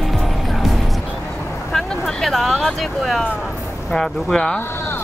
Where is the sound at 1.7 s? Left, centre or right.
Centre.